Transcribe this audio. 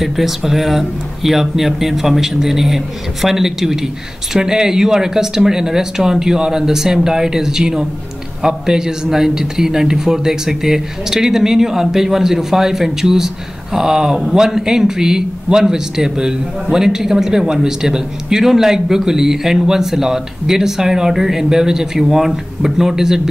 Address वगैरह ये आपने अपने information देने हैं। Final activity. Student A, you are a customer in a restaurant, you are on the same diet as Gino. आप pages 93 94 देख सकते हैं। Study the menu on page 105 and choose one entry, one vegetable. One entry का मतलब है one vegetable. You don't like broccoli and one salad. Get a side order and beverage if you want, but no dessert.